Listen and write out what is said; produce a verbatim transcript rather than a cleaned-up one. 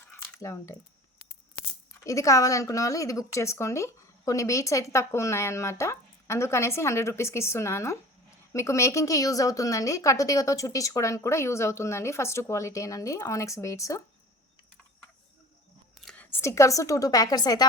ఇలా ఉంటాయి. ఇది కావాలనుకున్న వాళ్ళు ఇది బుక్ చేసుకోండి. కొన్ని బీడ్స్ అయితే తక్కువ ఉన్నాయన్నమాట, అందుకనేసి హండ్రెడ్ రూపీస్కి ఇస్తున్నాను. మీకు మేకింగ్కి యూజ్ అవుతుందండి, కట్టుతీగతో చుట్టించుకోవడానికి కూడా యూజ్ అవుతుందండి. First క్వాలిటీనండి onyx beads. Stickers two two packets అయితే.